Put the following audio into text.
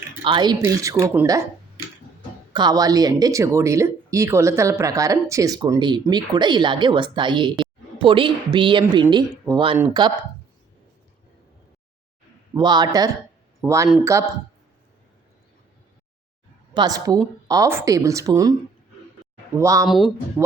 Oil పీల్చుకోకుండా కావాలి అంటే చెగోడీలు ఈ కొలతల ప్రకారం చేసుకోండి, మీకు కూడా ఇలాగే వస్తాయి. పొడి బియ్యం పిండి 1 cup, water 1 cup, పసుపు half table spoon, వాము.